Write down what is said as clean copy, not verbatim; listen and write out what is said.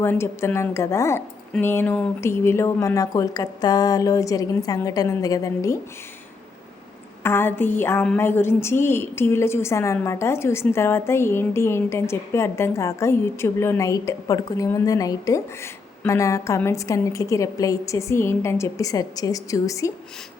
అని చెప్తున్నాను కదా. నేను టీవీలో మన కోల్కత్తాలో జరిగిన సంఘటన ఉంది కదండి, అది ఆ అమ్మాయి గురించి టీవీలో చూశాను అనమాట. చూసిన తర్వాత ఏంటి ఏంటి అని చెప్పి అర్థం కాక యూట్యూబ్లో నైట్ పడుకునే ముందు నైట్ మన కామెంట్స్కి అన్నిటికీ రిప్లై ఇచ్చేసి ఏంటని చెప్పి సెర్చ్ చేసి చూసి.